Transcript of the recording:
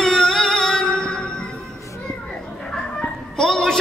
Ol.